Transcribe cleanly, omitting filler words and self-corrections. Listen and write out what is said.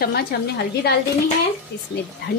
चम्मच हमने हल्दी डाल देनी है। इसमें।